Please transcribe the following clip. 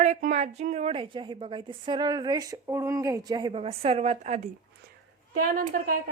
एक मार्जिन ओढायची आहे बघा, इथे सरळ रेष ओढून घ्यायची आहे बघा सर्वात आधी. त्यानंतर काय